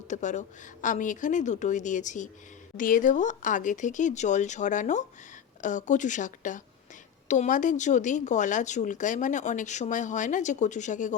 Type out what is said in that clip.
করতে পারো। আমি এখানে দুটোই দিয়েছি। দিয়ে দেবো আগে থেকে জল ঝরানো কচু শাকটা। তোমাদের যদি গলা চুলকায়, মানে অনেক সময় হয় না যে কচু শাকে।